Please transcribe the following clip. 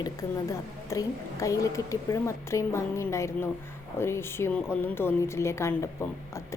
എടുക്കുന്നത്. അത്രയും കയ്യിൽ കിട്ടിയപ്പോഴും അത്രയും ഭംഗിയുണ്ടായിരുന്നു. ഒരു ഇഷ്യൂ ഒന്നും തോന്നിയിട്ടില്ല കണ്ടപ്പം. അത്രയും.